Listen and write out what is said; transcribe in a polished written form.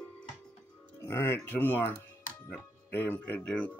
All right, two more. They didn't.